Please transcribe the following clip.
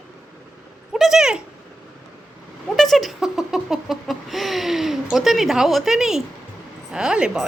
উঠেছে উঠেছে, ওতে নেই ধাও, ওতে নেই। আলে বাবা।